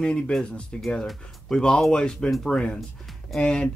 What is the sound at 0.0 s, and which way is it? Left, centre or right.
Speech, centre.